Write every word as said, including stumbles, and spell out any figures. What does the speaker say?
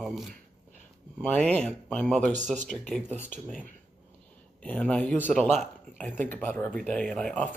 Um, my aunt, my mother's sister, gave this to me, and I use it a lot. I think about her every day, and I often